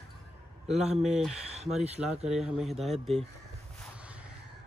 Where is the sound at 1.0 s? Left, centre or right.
Centre.